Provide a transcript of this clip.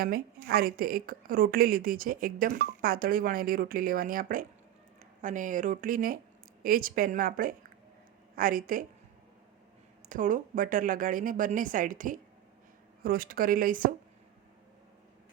અમે આ રીતે એક રોટલી લીધી છે, એકદમ પાતળી વણેલી રોટલી લેવાની આપણે. અને રોટલીને એ જ પેનમાં આપણે આ રીતે થોડું બટર લગાડીને બંને સાઈડથી રોસ્ટ કરી લઈશું.